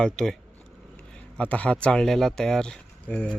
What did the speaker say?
चाळतोय. आता हा चाळलेला तयार.